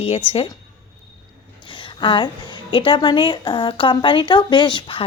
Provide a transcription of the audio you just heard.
দিয়েছে। আর এটা মানে কোম্পানিটাও বেশ ভালো।